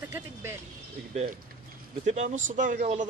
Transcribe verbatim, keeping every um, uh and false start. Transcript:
كانت إجباري. إجباري. بتبقى نص درجه ولا؟